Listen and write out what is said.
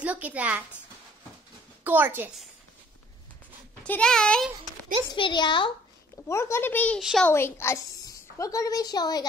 Look at that. Gorgeous. Today, this video, we're going to be showing.